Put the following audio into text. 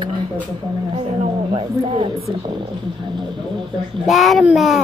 I don't know what was that. So.